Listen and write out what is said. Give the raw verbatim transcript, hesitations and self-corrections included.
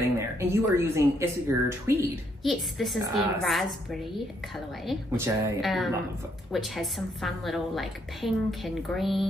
There. And you are using Isager Tweed. Yes, this is yes. the raspberry colorway. Which I um, love. Which has some fun little like pink and green.